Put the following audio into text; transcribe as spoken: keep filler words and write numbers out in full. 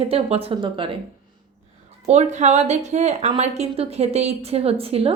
খেতেও পছন্দ করে। ওর খাওয়া দেখে আমার কিন্তু খেতে ইচ্ছে হচ্ছিল।